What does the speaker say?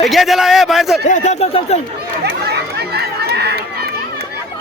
घे त्याला, ए बाहेर चल. चल चल चल चल.